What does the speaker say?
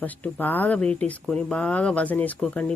First బాగా wait వేసుకొని బాగా వజన్ వేసుకోకండి.